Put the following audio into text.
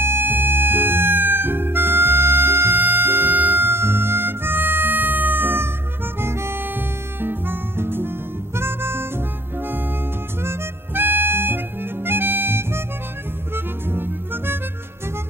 (no speech)